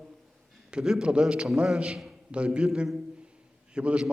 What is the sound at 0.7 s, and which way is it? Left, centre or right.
A man's voice, centre.